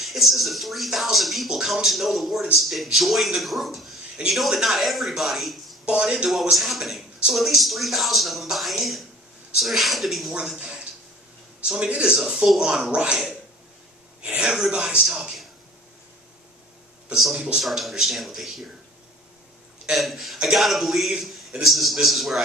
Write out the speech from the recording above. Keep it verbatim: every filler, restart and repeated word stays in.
It says that three thousand people come to know the Lord and, and join the group. And you know that not everybody bought into what was happening. So at least three thousand of them buy in. So there had to be more than that. So, I mean, it is a full-on riot. And everybody's talking. But some people start to understand what they hear. And I gotta believe, and this is, this is where I